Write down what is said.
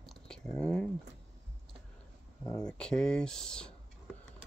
Okay, out of the case.